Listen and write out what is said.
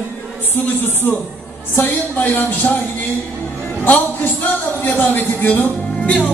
Sunucusu Sayın Bayram Şahin'i alkışlarla buraya davet ediyorum. Bir